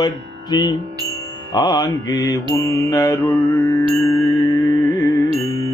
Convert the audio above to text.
பற்றி ஆங்கு உன்னருள்.